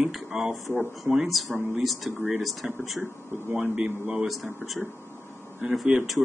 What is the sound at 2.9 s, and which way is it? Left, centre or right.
Speech, right.